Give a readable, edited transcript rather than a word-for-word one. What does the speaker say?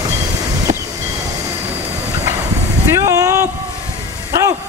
Siap. Gerak.